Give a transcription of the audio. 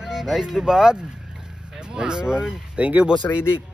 Nice lubag. Nice one. Thank you, Boss Redick.